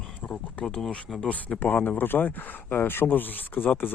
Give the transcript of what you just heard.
Року плодоношення досить непоганий врожай. Що можеш сказати за